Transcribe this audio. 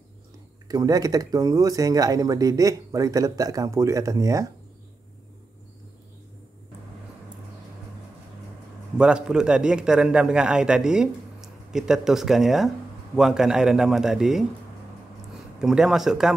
Kemudian kita tunggu sehingga air ini mendidih, baru kita letakkan pulut atas ni ya. Beras pulut tadi yang kita rendam dengan air tadi, kita toskan ya. Buangkan air rendaman tadi. Kemudian masukkan